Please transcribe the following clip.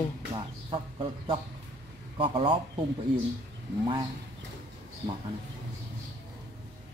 បាទស្រុកចុះកោះកឡបភូមិផ្អៀងម៉ែមកខាងនេះ។